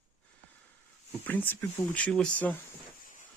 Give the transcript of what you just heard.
Ну, в принципі, получилося.